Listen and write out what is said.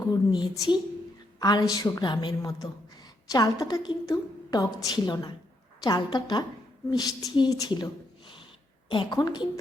গুড় নিয়েছি 250 গ্রামের মতো। চালতাটা কিন্তু টক ছিল না, চালতাটা মিষ্টিই ছিল। এখন কিন্তু।